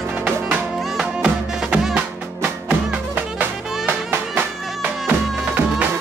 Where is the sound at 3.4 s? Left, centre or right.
Centre.